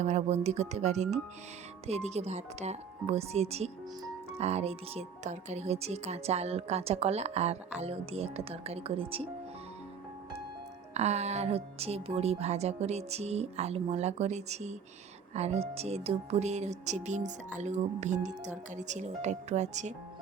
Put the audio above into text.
Camera বন্দি করতে পারিনি। তো এদিকে ভাতটা বসিয়েছি, আর এদিকে তরকারি হয়েছে কাঁচা কলা আর আলু দিয়ে একটা তরকারি করেছি। আর হচ্ছে বড়ি ভাজা করেছি, আলু মলা করেছি, আর হচ্ছে দুপুরের হচ্ছে বিনস আলু ভিন্ডির তরকারি ছিল, ওটা একটু আছে।